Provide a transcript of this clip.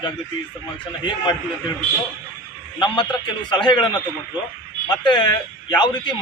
ಜಾಗೃತಿ ಸಮಾವೇಶನ ಹೇಗೆ ಮಾಡ್ತೀವಿ ಅಂತ ಹೇಳ್ಬಿಟ್ಟು ನಮ್ಮ ಹತ್ರ ಕೆಲವು ಸಲಹೆಗಳನ್ನು ತಗೊಂಡ್ರು. ಮತ್ತೆ ಯಾವ ರೀತಿ.